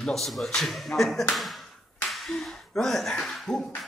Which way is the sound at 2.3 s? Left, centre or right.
Centre.